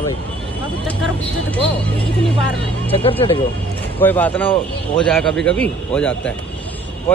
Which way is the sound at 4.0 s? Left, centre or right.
Centre.